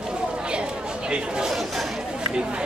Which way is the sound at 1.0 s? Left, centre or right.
Centre.